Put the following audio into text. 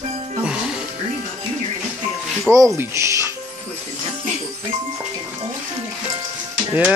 Along with Ernie Boch Jr. and his family. Holy sh! Was the night before Christmas and all through the house. Yeah.